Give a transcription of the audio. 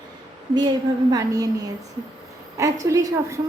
দিয়ে এইভাবে বানিয়ে নিয়েছি। অ্যাকচুয়ালি সবসময়।